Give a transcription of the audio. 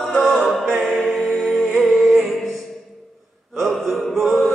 The banks of the